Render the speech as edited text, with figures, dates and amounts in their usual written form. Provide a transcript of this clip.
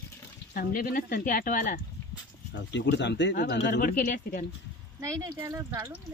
थांबले बी नसतं ते आठवाला. हा, ते कुठे थांबते ते धंदा सोडून? गडबड केली असती त्यानं. नाही नाही, त्याला झाडून.